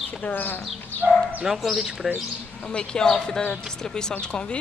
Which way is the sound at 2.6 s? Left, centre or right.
Left.